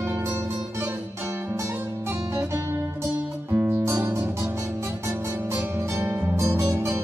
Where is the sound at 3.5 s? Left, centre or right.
Right.